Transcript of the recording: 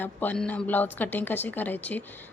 आपण blouse cutting कशी करायची.